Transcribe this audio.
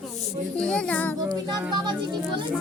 গোপীনাথ বাবাজি কি বলেছে?